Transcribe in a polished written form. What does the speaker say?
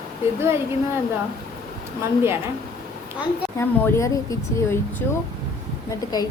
ഇത് കഴിക്കുന്നത് എന്താ? മന്തിയാണേ. ഞാൻ മോരുകറിയൊക്കെ ഇച്ചിരി ഒഴിച്ചു. എന്നിട്ട്.